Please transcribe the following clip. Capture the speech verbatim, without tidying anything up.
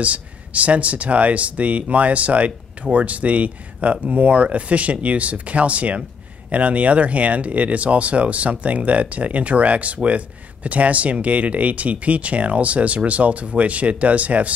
Sensitize the myocyte towards the uh, more efficient use of calcium. And on the other hand, it is also something that uh, interacts with potassium-gated A T P channels, as a result of which it does have